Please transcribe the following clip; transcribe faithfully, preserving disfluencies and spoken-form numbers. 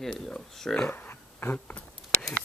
Hit, yo, straight up.